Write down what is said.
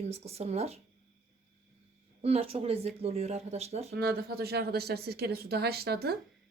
Kısımlar. Bunlar çok lezzetli oluyor arkadaşlar. Bunlar da Fatoş arkadaşlar sirkeli suda haşladı.